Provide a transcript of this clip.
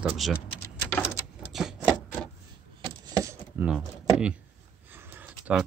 Także no i tak.